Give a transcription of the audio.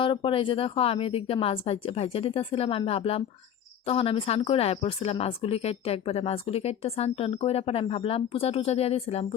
পরে এই যে দেখো আমি এদিক দিয়ে মাছ ভাজা নিতেছিলাম। আমি ভাবলাম তখন আমি স্নান করে আয় পড়ছিলাম মাছগুলি কাটতে, একবারে মাছগুলি কাটতে স্নান টান কইরা পরে আমি ভাবলাম পূজা টুজা দিয়ে দিয়েছিলাম।